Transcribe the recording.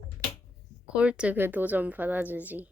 콜트 그 도전 받아주지.